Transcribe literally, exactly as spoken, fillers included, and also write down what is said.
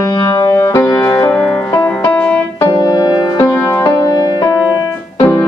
(no speech)